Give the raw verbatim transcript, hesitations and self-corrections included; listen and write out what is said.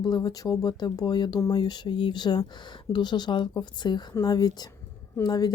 Особливо чоботи, бо я думаю, що їй вже дуже жарко в цих, навіть, навіть.